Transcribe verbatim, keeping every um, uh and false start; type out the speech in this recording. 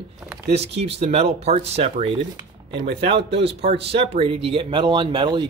This keeps the metal parts separated, and without those parts separated, you get metal on metal. You